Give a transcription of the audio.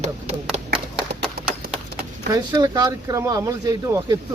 దక్కుతుంది. పెన్షన్ల కార్యక్రమం అమలు చేయడం ఒక ఎత్తు.